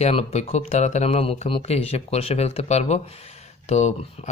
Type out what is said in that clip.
96। খুব তাড়াতাড়ি আমরা মুখে মুখে হিসেব করে ফেলতে পারবো। তো।